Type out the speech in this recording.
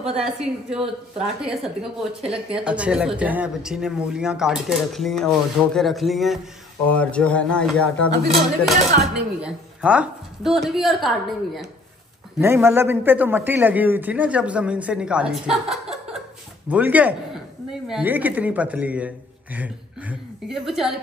पता है ऐसी जो पराठे हैं सर्दियों को अच्छे लगते हैं, तो अच्छे लगते हैं। बच्ची ने मूलियां काट के रख ली और धो के रख ली हैं, और जो है ना ये आटा भी अभी धोने भी है, काटने भी है। हाँ धोने भी और काटने भी है। नहीं मतलब इन पे तो मट्टी लगी हुई थी ना जब जमीन से निकाली थी, भूल गए? नहीं, ये कितनी पतली है ये बेचारे।